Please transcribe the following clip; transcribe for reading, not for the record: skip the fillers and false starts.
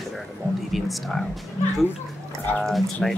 Dinner at a Maldivian style food. Tonight.